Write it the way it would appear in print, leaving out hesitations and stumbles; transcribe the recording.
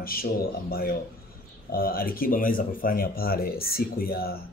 Show ambayo Alikiba ameweza kuifanya pale siku ya